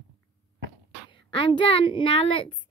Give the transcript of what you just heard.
I'm done. Now let's